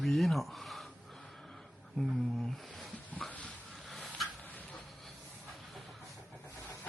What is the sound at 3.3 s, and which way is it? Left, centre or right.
Dog, left.